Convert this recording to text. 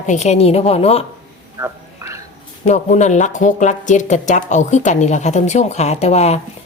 ให้แค่นี้เนาะพ่อเนาะ ครับ นอกหมู่นั้นหลักหกหลักเจ็ดก็จับเอาคือกันนี่แหละค่ะท่านผู้ชมค่ะแต่ว่า